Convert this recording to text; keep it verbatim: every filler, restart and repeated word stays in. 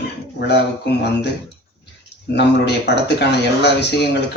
விழாவுக்கும் வந்து நம்மளுடைய படத்துக்கான எல்லா விஷயங்களுக்கும்.